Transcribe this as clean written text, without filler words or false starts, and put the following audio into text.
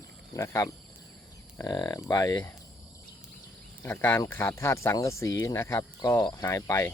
นะครับ ใบ อาการขาดธาตุสังกะสีนะครับ ก็หายไป